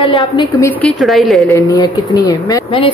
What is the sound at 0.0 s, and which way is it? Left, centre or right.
A woman's voice, centre.